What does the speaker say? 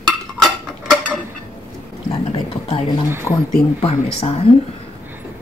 Lalagay po tayo ng konting parmesan.